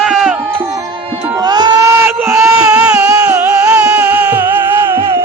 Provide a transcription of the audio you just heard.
মা গো।